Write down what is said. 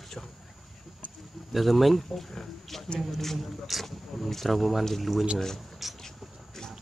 ចុះដល់ទៅមិញត្រូវប្រហែលជាលួញហើយ។